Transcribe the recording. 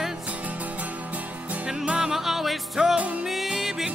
And Mama always told me, be